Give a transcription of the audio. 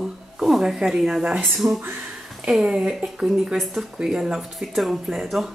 Comunque è carina, dai, su. E quindi questo qui è l'outfit completo.